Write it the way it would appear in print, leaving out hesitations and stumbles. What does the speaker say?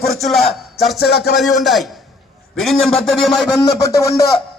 കുറിച്ചുള്ള ചർച്ചകളൊക്കെ വരികയുണ്ടായി. വിഴിഞ്ഞം പദ്ധതിയുമായി ബന്ധപ്പെട്ടുകൊണ്ട്.